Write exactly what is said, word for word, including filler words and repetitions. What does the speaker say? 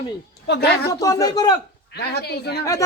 ও গায়ে হাত যত অন্যায় করুক। গায়ে হাত তুলছে না। এই।